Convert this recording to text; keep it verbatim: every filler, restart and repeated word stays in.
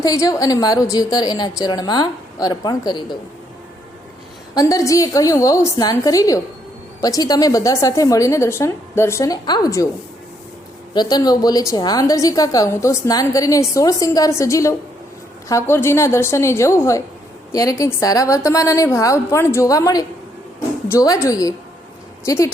થઈ જાઉં અને મારું જીવતર એના ચરણમાં અર્પણ કરી દઉં. અંદરજીએ કહ્યું, વહુ, સ્નાન કરી લ્યો, પછી તમે બધા સાથે મળીને દર્શન દર્શને આવજો. રતન વહુ બોલે છે, હા અંદરજી કાકા, હું તો સ્નાન કરીને સોળ સિંગાર સજી લઉં. ઠાકોરજીના દર્શને જવું હોય ત્યારે કંઈક સારા વર્તમાન અને ભાવ પણ જોવા મળે, જોવા જોઈએ, જેથી.